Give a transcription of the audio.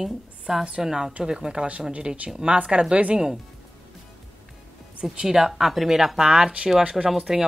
Sensacional. Deixa eu ver como é que ela chama direitinho. Máscara 2 em 1. Você tira a primeira parte, eu acho que eu já mostrei em